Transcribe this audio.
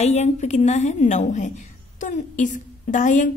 अंक पे कितना है, 9 है। तो इस दहाई अंक।